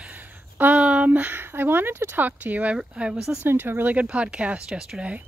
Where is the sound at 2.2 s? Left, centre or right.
Right.